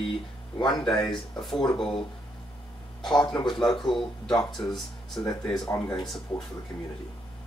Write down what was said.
One days, affordable, partner with local doctors so that there's ongoing support for the community.